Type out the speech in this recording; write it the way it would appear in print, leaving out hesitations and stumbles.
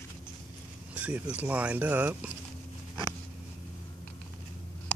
See if it's lined up.